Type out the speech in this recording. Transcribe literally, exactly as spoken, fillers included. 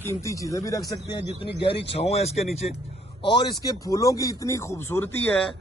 कीमती चीजें भी रख सकते हैं, जितनी गहरी छांव है इसके नीचे। और इसके फूलों की इतनी खूबसूरती है।